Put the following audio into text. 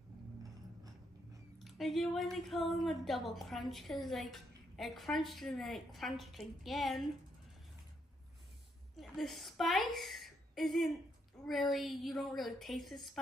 I get why they call them a double crunch, because like it crunched and then it crunched again. The spice isn't really, you don't really taste the spice.